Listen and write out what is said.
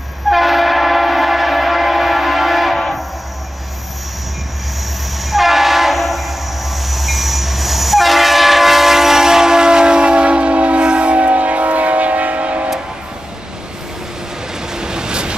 (no speech)